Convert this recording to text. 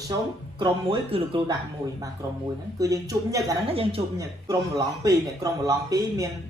ក្រុមមួយគឺលោកគ្រូដាក់1បាទក្រុមមួយហ្នឹងគឺយើងជួបញឹកអាហ្នឹងណាយើងជួបញឹកក្រុមប្រឡង2នេះក្រុមប្រឡង2មាន។